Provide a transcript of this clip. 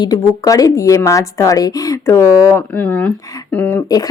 বুক করে দিয়ে মাছ ধরে। তো।